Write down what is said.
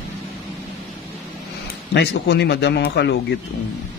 Nice kuko ni madam, mga kalugit.